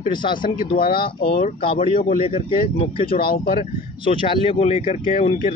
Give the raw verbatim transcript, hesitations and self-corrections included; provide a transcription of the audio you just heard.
प्रशासन के द्वारा और कांवड़ियों को लेकर के मुख्य चौराहों पर शौचालय को लेकर के उनके।